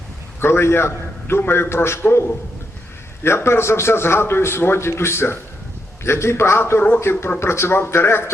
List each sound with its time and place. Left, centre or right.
0.3 s a man's voice: left